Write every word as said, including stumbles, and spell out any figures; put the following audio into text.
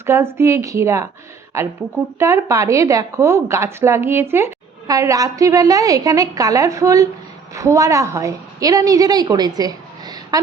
গাছ দিয়ে ঘেরা। আর পুকুরটার পাড়ে দেখো গাছ লাগিয়েছে। আর রাত্রিবেলায় এখানে কালারফুল ফোয়ারা হয়, এরা নিজেরাই করেছে। আমি।